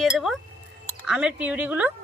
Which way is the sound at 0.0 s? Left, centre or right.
Centre.